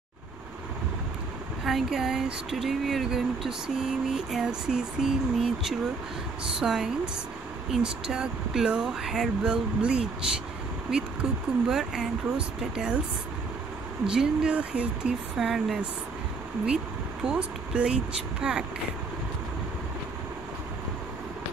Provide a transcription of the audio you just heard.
Hi guys, today we are going to see VLCC Natural Science Insta Glow Herbal Bleach with cucumber and rose petals, gentle healthy fairness with post bleach pack.